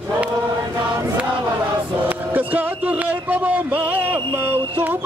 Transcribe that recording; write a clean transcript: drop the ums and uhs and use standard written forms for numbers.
Ngesikhathi urape abomama.